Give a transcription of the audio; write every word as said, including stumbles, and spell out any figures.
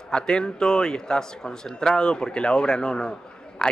Atento y estás concentrado porque la obra no, no. Hay